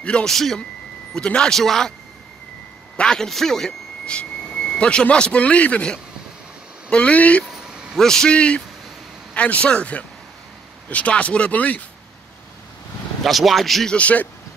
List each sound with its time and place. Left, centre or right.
0.0 s speech: centre
3.0 s speech: centre
7.4 s vehicle: centre
8.0 s speech: centre
13.2 s speech: centre
13.9 s speech: centre